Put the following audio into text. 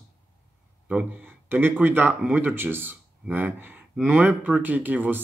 Então, tem que cuidar muito disso, né? Não é porque que você